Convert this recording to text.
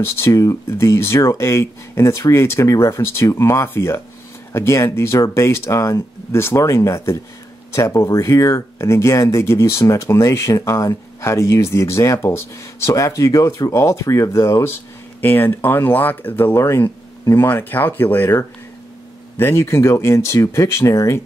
To the 08, and the 38 is going to be referenced to Mafia. Again, these are based on this learning method. Tap over here, and again, they give you some explanation on how to use the examples. So after you go through all three of those and unlock the learning mnemonic calculator, then you can go into Pictionary.